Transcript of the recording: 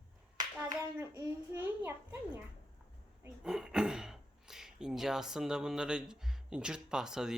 Zaten yaptın ya. İnce aslında bunları cırt pasta diye.